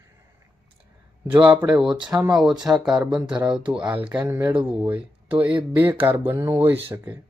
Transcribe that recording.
જો આપણે ઓછામાં ઓછા કાર્બન ધરાવતું આલ્કાઇન મેળવવું હોય તો એ બે કાર્બનનું હોઈ શકે.